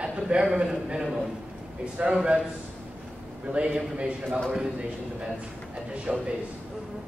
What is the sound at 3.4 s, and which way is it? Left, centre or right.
Speech, right.